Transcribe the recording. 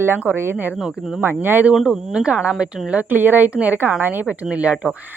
എല്ലാം കുറേ നേരം നോക്കി നിന്നു. മഞ്ഞായതുകൊണ്ട് ഒന്നും കാണാൻ പറ്റുന്നില്ല, ക്ലിയറായിട്ട് നേരെ കാണാനേ പറ്റുന്നില്ല കേട്ടോ.